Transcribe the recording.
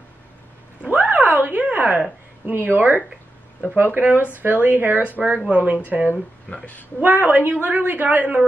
Wow, yeah. New York, the Poconos, Philly, Harrisburg, Wilmington. Nice. Wow, and you literally got it in the